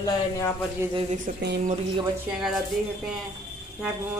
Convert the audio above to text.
यहाँ पर ये देख सकते हैं, ये मुर्गी के बच्चे हैं गाइस, आप देख सकते हैं यहाँ पे।